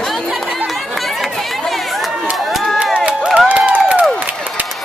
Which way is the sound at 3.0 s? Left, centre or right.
Right.